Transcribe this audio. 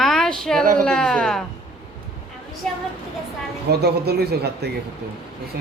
মাশাআল্লাহ। কত কত লইছো খাত থেকে কত?